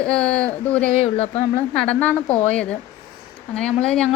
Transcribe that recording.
ദൂരമേ ഉള്ളൂ. അപ്പോൾ നമ്മൾ നടന്നാണ് പോയത്. അങ്ങനെ ഞങ്ങൾ.